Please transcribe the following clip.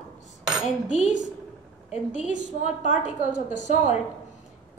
And these small particles of the salt.